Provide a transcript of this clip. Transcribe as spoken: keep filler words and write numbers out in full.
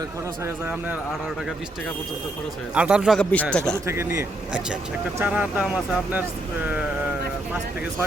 খরচ হয়ে যায় আপনার আঠারো টাকা বিশ টাকা পর্যন্ত খরচ হয়ে যায়। আঠারো টাকা বিশ টাকা হ্যাঁ, শুরু থেকে নিয়ে। আচ্ছা আচ্ছা। একটা চারার দাম আছে আপনার আহ, পাঁচ থেকে ছয়।